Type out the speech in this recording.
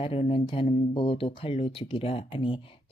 따르는 자는 모두 칼로 죽이라. 아니.